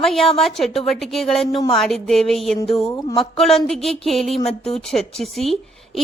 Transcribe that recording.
ಯಾವ ಚಟುವಟಿಕೆಗಳನ್ನು ಮಾಡಿದ್ದೇವೆ ಎಂದು ಮಕ್ಕಳೊಂದಿಗೆ ಕೇಳಿ ಮತ್ತು ಚರ್ಚಿಸಿ.